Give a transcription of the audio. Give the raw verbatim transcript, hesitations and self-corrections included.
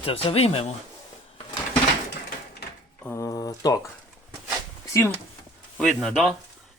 Це все виймемо. Е, так. Всім видно, да?